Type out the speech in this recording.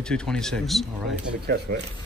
226. All right. On the cash, right?